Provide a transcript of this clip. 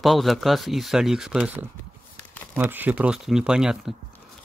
Пал заказ из Алиэкспресса. Вообще просто непонятно.